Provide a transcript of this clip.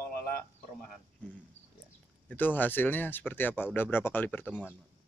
Pengelola perumahan. Ya. Itu hasilnya seperti apa? Udah berapa kali pertemuan?